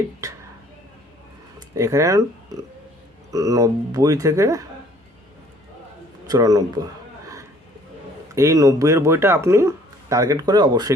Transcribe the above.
এখানে 90 থেকে 94, এই 90-এর বইটা আপনি টার্গেট করে অবশ্যই।